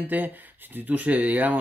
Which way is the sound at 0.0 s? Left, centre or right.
Right.